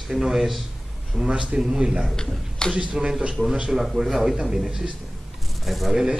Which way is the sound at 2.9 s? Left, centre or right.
Centre.